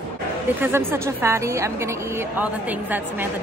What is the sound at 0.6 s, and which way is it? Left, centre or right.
A woman's voice, centre.